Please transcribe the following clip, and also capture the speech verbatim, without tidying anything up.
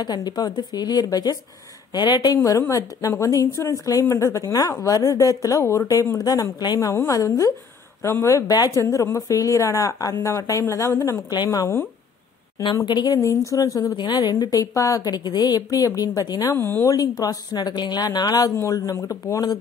கண்டிப்பாக வந்து failure patches நிறைய டைம் வரும். அது நமக்கு வந்து இன்சூரன்ஸ் கிளைம் பண்ணுறது பார்த்திங்கன்னா வருடத்தில் ஒரு டைம் மட்டும் தான் நமக்கு கிளைம் ஆகும். அது வந்து ரொம்பவே பேட்ச் வந்து ரொம்ப ஃபெயிலியரான அந்த டைமில் தான் வந்து நமக்கு கிளைம் ஆகும். நமக்கு கிடைக்கிற இந்த இன்சூரன்ஸ் வந்து பார்த்திங்கன்னா ரெண்டு டைப்பாக கிடைக்குது. எப்படி அப்படின்னு பார்த்தீங்கன்னா மோல்டிங் ப்ராசஸ் நடக்கலைங்களா, நாலாவது மோல்டு நம்மக்கிட்ட போனதுக்கு.